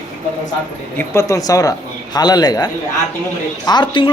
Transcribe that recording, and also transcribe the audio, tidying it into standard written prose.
21,000 ಕೊಟ್ಟಿದ್ದೀವಿ. 21,000 ಹಾಲಲ್ಲೇಗ? 6 ತಿಂಗಳು ಮರಿ. 6 ತಿಂಗಳು.